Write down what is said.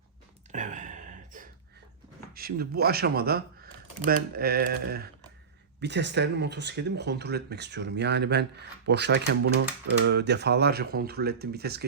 Evet. Şimdi bu aşamada ben viteslerini motosikletimi kontrol etmek istiyorum. Yani ben boştayken bunu defalarca kontrol ettim. Vites.